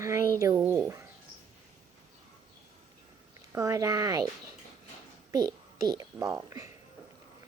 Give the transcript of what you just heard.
ให้ดู ก็ได้ ปิติบอก